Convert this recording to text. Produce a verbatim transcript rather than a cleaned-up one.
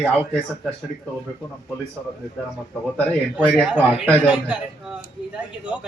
ಯಾವ ಕೇಸಲ್ಲಿ ಕಸ್ಟಡಿಗೆ ತಗೋಬೇಕು, ನಮ್ಮ ಪೊಲೀಸ್ ಅವರು ನಿರ್ಧಾರ ಮಾಡಿ ತಗೋತಾರೆ. ಎನ್ಕ್ವೈರಿ ಅಂತೂ ಆಗ್ತಾ ಇದೆ ಅವ್ರ. ಇದಾಗಿದ್ದು.